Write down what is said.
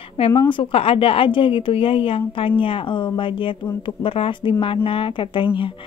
Memang suka ada aja gitu ya yang tanya budget untuk beras di mana katanya.